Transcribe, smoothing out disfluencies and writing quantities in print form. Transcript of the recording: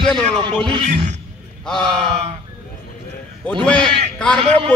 General of Police, Odwe, kare mo.